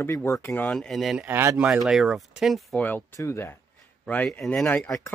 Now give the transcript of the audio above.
To be working on, and then add my layer of tin foil to that, right? And then I